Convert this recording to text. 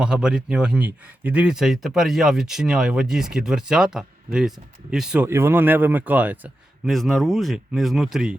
Габаритні вогні. І дивіться, і тепер я відчиняю водійські дверцята, дивіться, і все, і воно не вимикається. Ні знаружі, ні знутрі.